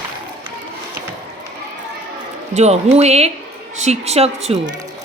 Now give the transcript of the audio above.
જો, હું એક શિક્ષક છું.